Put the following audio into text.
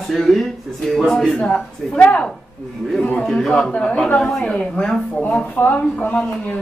Cheri, se ti frè m Kelly. Frè w? Wi, bon, Kelly, m kontan wi, kòman w ye? Mwen anfòm. Anfòm, kòman moun yo?